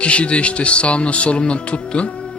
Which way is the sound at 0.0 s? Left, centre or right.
Left.